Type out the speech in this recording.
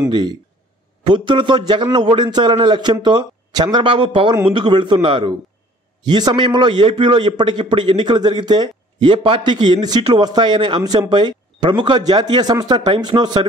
ఉంది. పొత్తులతో జగన్ను ఓడించాలనే లక్ష్యంతో చంద్రబాబు, పవన్ ముందుకు వెళుతున్నారు. ఈ సమయంలో ఏపీలో ఇప్పటికిప్పుడు ఎన్నికలు జరిగితే ఏ పార్టీకి ఎన్ని సీట్లు వస్తాయనే అంశంపై ప్రముఖ జాతీయ సంస్థ టైమ్స్ now survey.